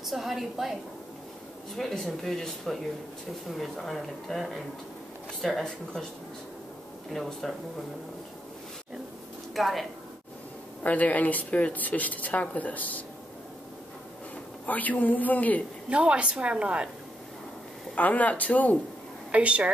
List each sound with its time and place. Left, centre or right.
0.0 s speech: centre
1.8 s speech: centre
7.1 s speech: centre
9.6 s speech: centre
10.8 s speech: left
14.7 s speech: left
15.9 s a woman's voice: centre
17.9 s speech: left
19.3 s a woman's voice: right